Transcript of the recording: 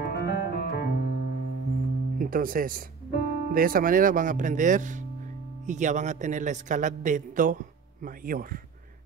Entonces, de esa manera van a aprender y ya van a tener la escala de do mayor.